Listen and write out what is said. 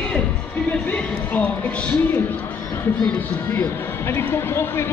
Wie bent weer? Oh, ik zweer. Gefeliciteerd. En die komt er ook weer.